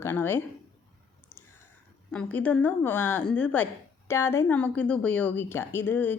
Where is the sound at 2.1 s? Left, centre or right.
Centre.